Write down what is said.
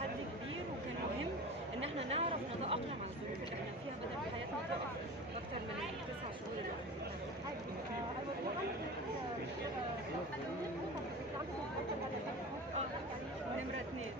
تحدي كبير، وكان مهم ان إحنا نعرف نتأقلم على الظروف اللي إحنا فيها بدل ما حياتنا تقف أكتر من ال9 شهور اللي نمرة 2.